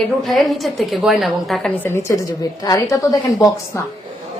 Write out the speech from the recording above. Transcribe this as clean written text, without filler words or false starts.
উঠায় নিচের থেকে গয়না এবং টাকা নিচে, নিচের যে বেডটা। আর এটা তো দেখেন বক্স না।